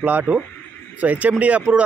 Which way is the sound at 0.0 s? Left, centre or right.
Right.